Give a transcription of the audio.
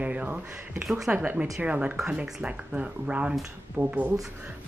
It looks like that material that collects like the round baubles.